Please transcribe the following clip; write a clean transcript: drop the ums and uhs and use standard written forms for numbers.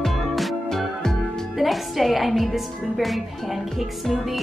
The next day I made this blueberry pancake smoothie.